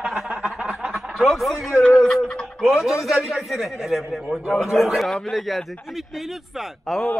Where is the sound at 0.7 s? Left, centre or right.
Centre.